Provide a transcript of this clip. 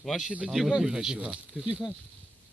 Ваші Тихо, тихо, тихо. Тихо.